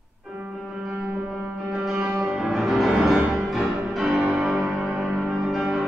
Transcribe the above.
(no speech)